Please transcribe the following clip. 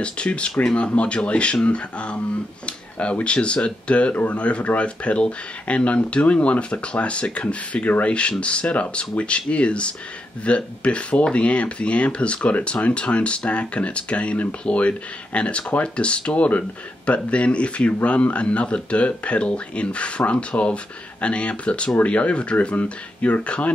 Tube Screamer modulation, which is a dirt or an overdrive pedal, and I'm doing one of the classic configuration setups, which is that before the amp has got its own tone stack and its gain employed, and it's quite distorted, but then if you run another dirt pedal in front of an amp that's already overdriven, you're kind